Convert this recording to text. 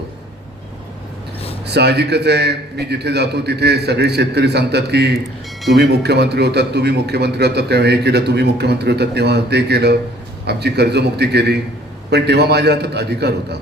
साहजिकच आहे, मी जिथे जातो तिथे सगळे शेतकरी सांगतात की तुम्ही मुख्यमंत्री होतात, तुम्ही मुख्यमंत्री होतात तेव्हा हे केलं, तुम्ही मुख्यमंत्री होतात तेव्हा ते केलं, आमची कर्जमुक्ती केली. पण तेव्हा माझ्या हातात अधिकार होता.